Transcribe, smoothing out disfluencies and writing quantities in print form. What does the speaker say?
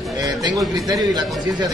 Tengo el criterio y la conciencia de